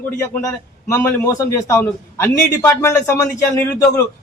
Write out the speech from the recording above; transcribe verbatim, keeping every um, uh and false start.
కూడా ఇవ్వకుండా మమ్మల్ని మోసం చేస్తా ఉన్నారు. అన్ని డిపార్ట్మెంట్లకు సంబంధించిన నిరుద్యోగులు.